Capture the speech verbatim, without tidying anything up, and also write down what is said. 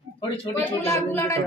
थोड़ी छोटी छोटी।